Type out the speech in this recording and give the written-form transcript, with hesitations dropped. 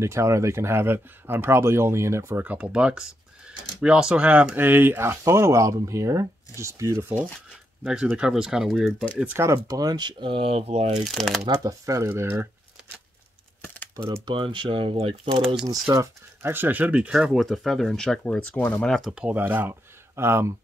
To counter, they can have it. I'm probably only in it for a couple bucks. We also have a photo album here, just beautiful. Actually, the cover is kind of weird, but it's got a bunch of like, not the feather there, but a bunch of like photos and stuff. Actually, I should be careful with the feather and check where it's going. I'm gonna have to pull that out.